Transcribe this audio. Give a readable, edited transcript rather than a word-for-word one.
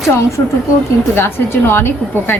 অংশটুকু কিন্তু গাছের জন্য অনেক উপকারী।